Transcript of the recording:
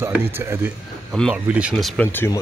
That I need to edit. I'm not really trying to spend too much.